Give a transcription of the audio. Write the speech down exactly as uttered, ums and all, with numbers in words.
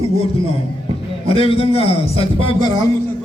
కోరుతున్నాం. అదేవిధంగా సత్యబాబు గారు, ఆల్మోస్ట్.